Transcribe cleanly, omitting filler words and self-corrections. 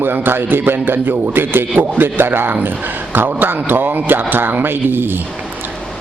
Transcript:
มืองไทยที่เป็นกันอยู่ที่ติดคุกติดตารางเนี่ยเขาตั้งท้องจากทางไม่ดี